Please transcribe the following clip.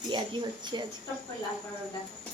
পেঁয়াজি হচ্ছে আজকে।